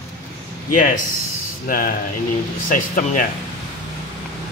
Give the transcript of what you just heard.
Yes. Nah, ini sistemnya.